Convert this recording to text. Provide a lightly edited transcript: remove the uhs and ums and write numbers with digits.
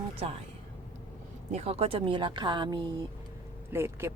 จ่าย นี่เขาก็จะมีราคามี rate เก็บ